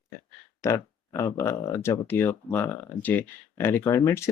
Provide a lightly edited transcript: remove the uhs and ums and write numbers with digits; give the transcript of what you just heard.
তার যাবতীয় যে রিকোয়ারমেন্ট ছিল।